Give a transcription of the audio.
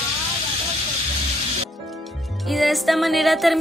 Y de esta manera terminamos.